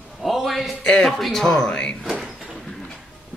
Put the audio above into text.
Always Every time.